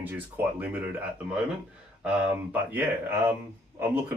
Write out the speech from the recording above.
Is quite limited at the moment. But yeah, I'm looking